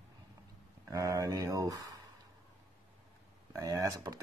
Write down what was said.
Nah, ini Nah ya, seperti